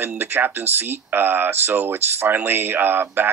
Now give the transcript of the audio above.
In the captain's seat, so it's finally back.